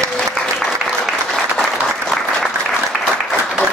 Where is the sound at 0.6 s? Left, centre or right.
Centre.